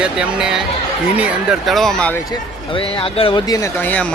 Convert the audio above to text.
તેમને ઘીની અંદર તળવામાં આવે છે. હવે અહીંયા આગળ વધીએ ને તો અહીંયા.